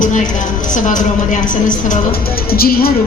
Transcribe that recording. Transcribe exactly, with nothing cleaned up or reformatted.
पुन्हा एकदा सभागृहामध्ये आसनस्थ व्हावं. जिल्हा.